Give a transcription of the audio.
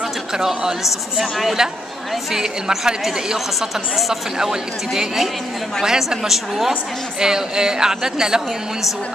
القراءة للصفوف الأولى في المرحلة الابتدائية وخاصة الصف الأول ابتدائي. وهذا المشروع أعددنا له منذ.